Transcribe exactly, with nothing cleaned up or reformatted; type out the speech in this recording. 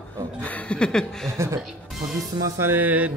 うん。研ぎ澄まされ。